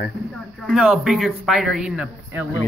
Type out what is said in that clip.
No, a bigger spider eating a little.